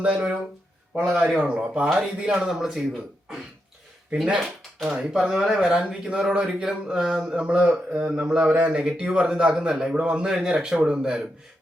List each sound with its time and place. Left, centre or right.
0.0 s speech: right
1.4 s speech: centre
4.1 s speech: centre
8.3 s speech: centre